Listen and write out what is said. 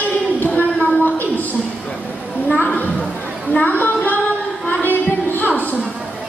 Dengan nama Insan. Nah, nama dalam Kade bin Hasan.